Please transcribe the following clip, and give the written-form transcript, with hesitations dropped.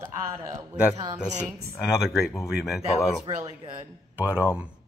Otto with Tom Hanks. Another great movie, A Man Called Otto. That was really good. But.